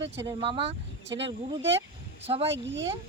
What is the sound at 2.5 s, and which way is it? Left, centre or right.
Speech, right.